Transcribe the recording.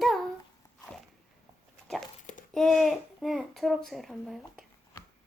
자, 얘는 초록색으로 한번 해볼게요.